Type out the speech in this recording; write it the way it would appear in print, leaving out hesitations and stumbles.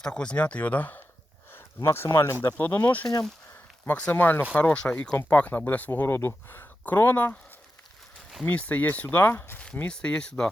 Так ось зняти його, да? З максимальним буде плодоношенням. Максимально хороша і компактна буде свого роду крона. Місце є сюди, місце є сюди.